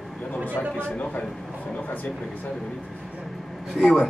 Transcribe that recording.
Ya no lo saque, se enoja siempre que sale Benítez. Sí, bueno.